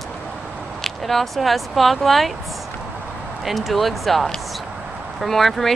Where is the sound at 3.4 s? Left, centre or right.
Centre.